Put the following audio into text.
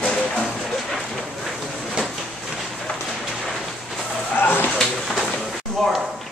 Too hard.